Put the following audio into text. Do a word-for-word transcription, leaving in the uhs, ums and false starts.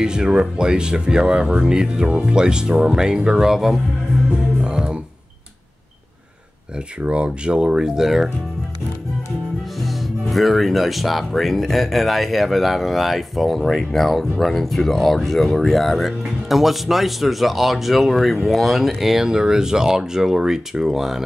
Easy to replace if you ever needed to replace the remainder of them. Um, that's your auxiliary there. Very nice operating, and, and I have it on an iPhone right now, running through the auxiliary on it. And what's nice, there's an auxiliary one and there is an auxiliary two on it.